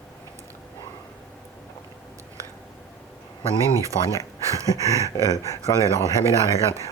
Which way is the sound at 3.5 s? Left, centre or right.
Right.